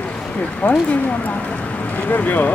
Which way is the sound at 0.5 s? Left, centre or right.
Left.